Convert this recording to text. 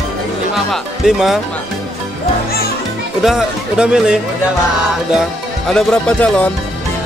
5, Pak. 5. Udah milih? Udah, Pak. Udah. Ada berapa calon?